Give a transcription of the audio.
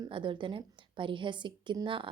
അതുപോലെ തന്നെ പരിഹസിക്കുന്ന.